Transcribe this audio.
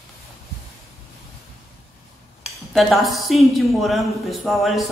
Um pedacinho de morango, pessoal, olha só.